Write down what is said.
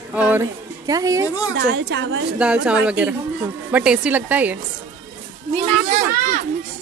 और क्या है ये? दाल चावल। दाल चावल वगैरह, बट टेस्टी लगता है ये।